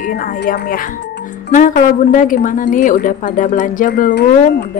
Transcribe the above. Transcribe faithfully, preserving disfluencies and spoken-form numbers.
Ayam ya. Nah, kalau Bunda gimana nih? Udah pada belanja belum? Udah.